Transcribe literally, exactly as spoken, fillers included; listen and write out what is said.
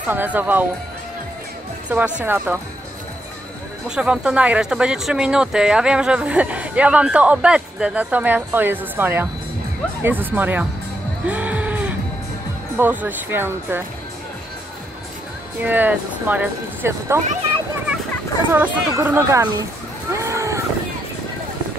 Dostanę zawału. Zobaczcie na to. Muszę wam to nagrać, to będzie trzy minuty. Ja wiem, że ja wam to obetnę, natomiast... O Jezus Maria. Jezus Maria. Boże święty. Jezus Maria, widzicie to? Ja zaraz to do góry nogami.